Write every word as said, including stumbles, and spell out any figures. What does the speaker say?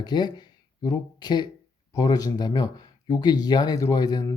이렇게 벌어진다면 요게 이 안에 들어와야 되는.